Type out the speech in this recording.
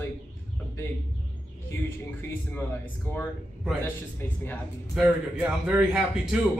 Like a big, huge increase in my score. Right. That just makes me happy. Very good. Yeah, I'm very happy too.